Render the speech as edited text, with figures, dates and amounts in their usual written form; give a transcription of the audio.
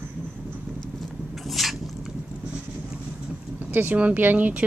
Does you want to be on YouTube?